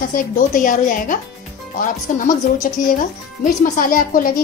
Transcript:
अच्छा सा एक डो तैयार हो जाएगा। और आप इसका नमक ज़रूर चख लीजिएगा। मिर्च मसाले आपको लगे।